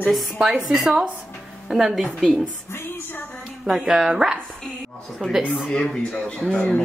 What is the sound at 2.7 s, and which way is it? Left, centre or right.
Music, left.